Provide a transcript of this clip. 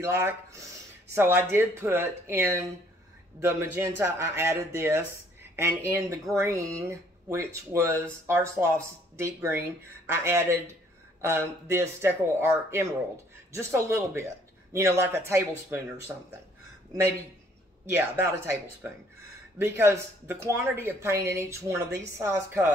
Like. So I did put in the magenta, I added this, and in the green, which was Artsloft's deep green, I added this DecoArt Emerald, just a little bit, you know, like a tablespoon or something. Maybe, yeah, about a tablespoon. Because the quantity of paint in each one of these size cups